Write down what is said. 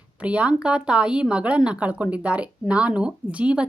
ಪ್ರಿಯಾಂಕಾ ತಾಯಿ ಮಗಳನ್ನ ಕಳ್ಕೊಂಡಿದ್ದಾರೆ. ನಾನು ಜೀವ.